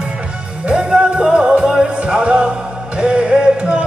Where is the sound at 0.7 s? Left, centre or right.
Right.